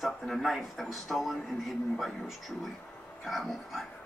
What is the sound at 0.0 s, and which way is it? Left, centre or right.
Speech, centre.